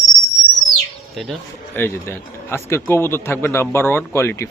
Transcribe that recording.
তাই না? এই যে দেন, আজকের কবুতর থাকবে নাম্বার 1 কোয়ালিটি।